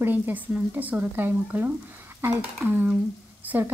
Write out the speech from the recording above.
ఇప్పుడు ఏం చేస్తున్నానంటే సొరకాయ ముక్కలు, సొరకాయ.